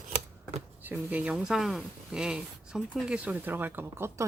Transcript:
지금 이게 영상에 선풍기 소리 들어갈까봐 껐더니.